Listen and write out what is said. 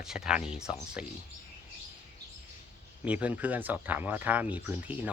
ชธานีสองสี มีเพื่อนๆสอบถามว่าถ้ามีพื้นที่